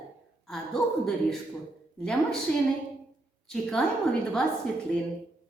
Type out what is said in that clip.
А довгу доріжку для машини. Чекаємо від вас світлин.